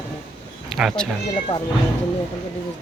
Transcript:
আচ্ছা। গেলে পারবো না, এর জন্য এখন ডিভোর্স।